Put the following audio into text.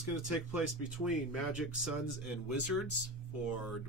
It's going to take place between Magic, Suns, and Wizards for